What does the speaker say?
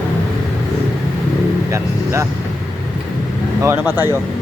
Ganda. Oh, ano ba tayo?